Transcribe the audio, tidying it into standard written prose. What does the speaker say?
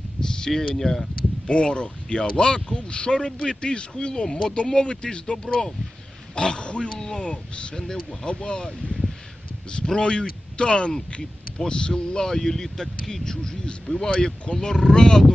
Сеня, Порох і Аваков, що робити із хуйлом, мо домовитись добром. А хуйло все не вгаває, зброю й танки посилає, літаки чужі збиває, Колорадо.